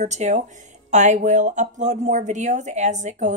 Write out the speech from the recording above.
Or two. I will upload more videos as it goes.